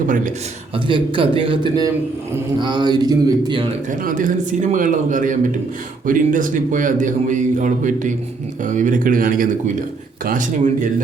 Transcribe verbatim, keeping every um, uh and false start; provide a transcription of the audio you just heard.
പറയില്ലേ, അതിലൊക്കെ അദ്ദേഹത്തിന് ആ ഇരിക്കുന്ന വ്യക്തിയാണ്. കാരണം അദ്ദേഹത്തിന്റെ സിനിമ കണ്ടാൽ നമുക്കറിയാൻ പറ്റും. ഒരു ഇൻഡസ്ട്രിയിൽ പോയാൽ അദ്ദേഹം ഈ അവിടെ പോയിട്ട് വിവരക്കേട് കാണിക്കാൻ നിൽക്കില്ല. കാശിന് വേണ്ടി.